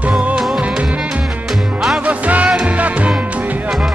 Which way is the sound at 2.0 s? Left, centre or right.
Right.